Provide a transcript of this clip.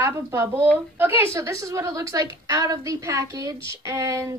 Grab a bubble. Okay, so this is what it looks like out of the package, and